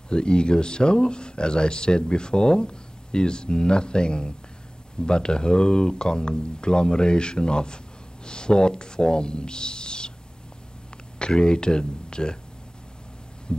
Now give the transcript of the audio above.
The ego self, as I said before, is nothing but a whole conglomeration of thought forms created.